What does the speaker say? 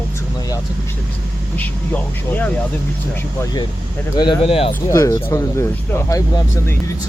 Çıxından yatıb işte biz qış yağış yağdı, bitmişi bajeri. Böyle böyle yağdı. Çıxdı, çıxa bildi. Hay buram sən də.